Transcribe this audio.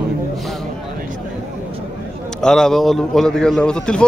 Arava oladiganlar bo'lsa telefon.